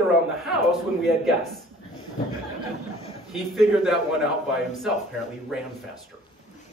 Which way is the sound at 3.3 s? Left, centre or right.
Centre.